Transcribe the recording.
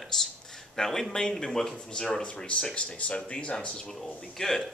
Now, we've mainly been working from 0 to 360, so these answers would all be good.